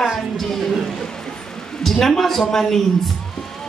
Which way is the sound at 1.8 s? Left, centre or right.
Centre.